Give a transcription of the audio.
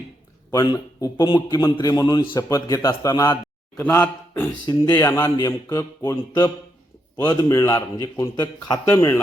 पण उपमुख्यमंत्री म्हणून शपथ घेत असताना एकनाथ शिंदे यांना नेमकं कोणतं पद मिळणार, म्हणजे कोणतं खातं मिळणार?